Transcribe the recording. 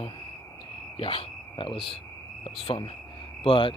Yeah, that was fun. But